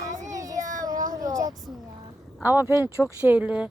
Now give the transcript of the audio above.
Ferahlayacaksın ya. Ama ben çok şeyli.